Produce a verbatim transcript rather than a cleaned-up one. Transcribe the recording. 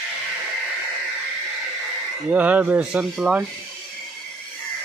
यह है बेसन प्लांट।